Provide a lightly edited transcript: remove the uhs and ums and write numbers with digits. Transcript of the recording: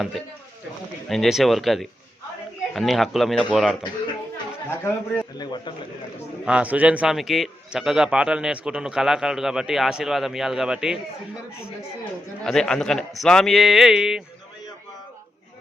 అంతే, నేను చేసే వర్క్ అది. అన్ని హక్కుల మీద పోరాడతాం. సుజన్ స్వామికి చక్కగా పాటలు నేర్చుకుంటున్న కళాకారుడు కాబట్టి ఆశీర్వాదం ఇవ్వాలి కాబట్టి అదే అందుకనే స్వామి.